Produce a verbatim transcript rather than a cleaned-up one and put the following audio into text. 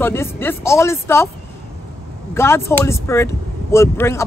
So this, this, all this stuff, God's Holy Spirit will bring about.